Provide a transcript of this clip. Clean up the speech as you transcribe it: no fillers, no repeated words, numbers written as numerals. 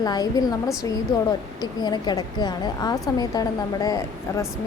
ലൈവിൽ നമ്മുടെ ശ്രീതു അവിടെ ഒറ്റയ്ക്ക് ഇങ്ങനെ കിടക്കുകയാണ്. ആ സമയത്താണ് നമ്മുടെ റസ്മി.